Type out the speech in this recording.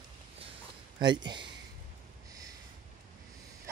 はい。